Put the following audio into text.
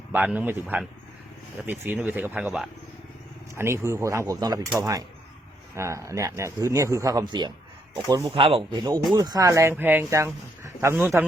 บานนึงไม่ถึงพัน ก็ติดฟิล์มด้วยไปเสร็จก็พันกว่าบาท อันนี้คือทางผมต้องรับผิดชอบให้ เนี่ยคือค่าความเสี่ยงบางคนลูกค้าบอกเห็นว่าโอ้โหค่าแรงแพงจังทำนู่นทำ